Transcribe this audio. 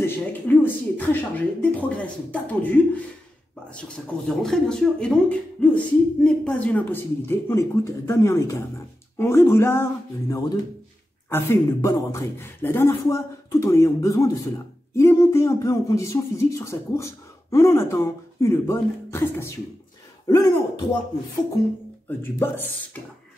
Échecs, lui aussi est très chargé, des progrès sont attendus, sur sa course de rentrée bien sûr, et donc lui aussi n'est pas une impossibilité. On écoute Damien Lecam. Henri Brulard, le numéro 2, a fait une bonne rentrée la dernière fois, tout en ayant besoin de cela. Il est monté un peu en condition physique sur sa course, on en attend une bonne prestation. Le numéro 3, le Faucon du Bosque.